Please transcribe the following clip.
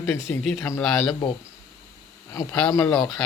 เป็นสิ่งที่ทำลายระบบ เอาพระมาหลอกขาย